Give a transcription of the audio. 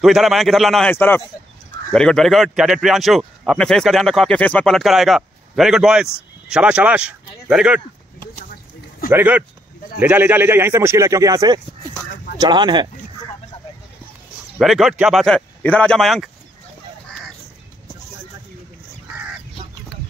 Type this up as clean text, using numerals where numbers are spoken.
तू इधर है मयंक, इधर लाना है इस तरफ। Very good very good. Cadet Priyanshu, अपने फेस का ध्यान रखो, आपके फेस पर पलट कर आएगा। Very good boys, शाबाश शाबाश, very good very good. ले जा ले जा ले जा, यहीं से मुश्किल है क्योंकि यहां से चढ़ान है। वेरी गुड, क्या बात है। इधर आजा मयंक।